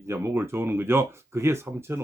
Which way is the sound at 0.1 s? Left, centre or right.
Right.